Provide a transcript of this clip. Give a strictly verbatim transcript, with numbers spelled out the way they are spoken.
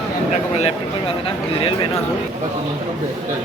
Mira como el laptop es más, y el menos azul.